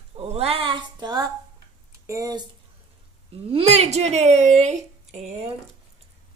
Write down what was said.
Last up is Mini Jenny and.